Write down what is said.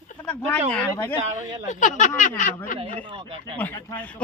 มันต้องพาหยาไปเนี่ย ต้องพาหยาไปเนี่ย